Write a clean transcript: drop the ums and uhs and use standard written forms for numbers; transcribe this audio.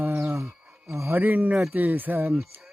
हरिण ते.